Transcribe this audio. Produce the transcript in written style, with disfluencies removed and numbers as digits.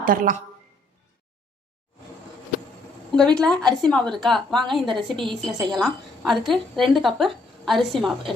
தரலாம். உங்கள் வீட்டில் அரிசி மாவு இருக்கா? வாங்க இந்த ரெசிபி ஈஸியாக செய்யலாம். அதுக்கு 2 கப்பு அரிசி மாவு.